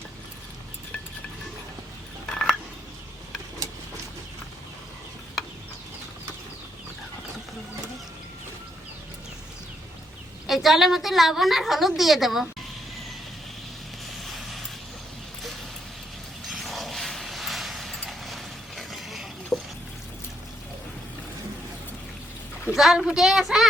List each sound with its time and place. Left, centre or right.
2.3 s telephone dialing: centre
10.4 s a woman's voice: centre
14.3 s vehicle: centre
16.5 s a sound: centre
22.7 s a woman's voice: centre